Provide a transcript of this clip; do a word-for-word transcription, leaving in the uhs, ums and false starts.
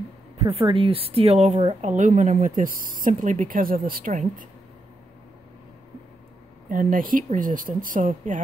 Prefer to use steel over aluminum with this simply because of the strength and the heat resistance. So yeah.